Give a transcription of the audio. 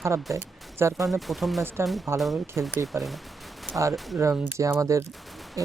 খারাপ দেয়, যার কারণে প্রথম ম্যাচটা আমি ভালোভাবে খেলতেই পারি না। আর যে আমাদের।